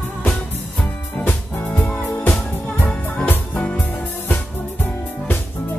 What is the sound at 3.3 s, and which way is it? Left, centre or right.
Music, left.